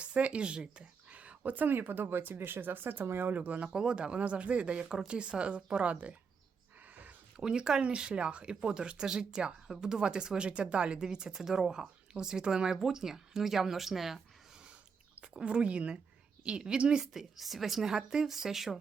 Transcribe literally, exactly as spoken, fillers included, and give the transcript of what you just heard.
Все і жити. Оце мені подобається більше за все, це моя улюблена колода. Вона завжди дає круті са- поради. Унікальний шлях і подорож — це життя. Будувати своє життя далі. Дивіться, це дорога у світле майбутнє, ну явно ж не в- в руїни. І відмісти весь негатив, все, що